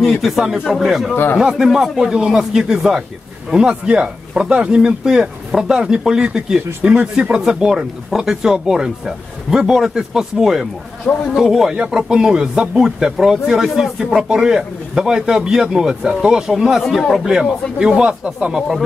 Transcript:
І ті самі проблеми. У нас нема поділу на схід і захід. У нас є продажні менти, продажні політики, і ми всі про це боремося, проти цього боремося. Ви боретесь по-своєму. Того я пропоную, забудьте про ці російські прапори, давайте об'єднуватися, того що в нас є проблема, і у вас та сама проблема.